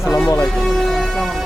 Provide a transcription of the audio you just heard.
আসসালামু আলাইকুম।